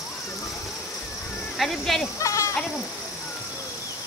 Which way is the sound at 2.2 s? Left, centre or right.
Left.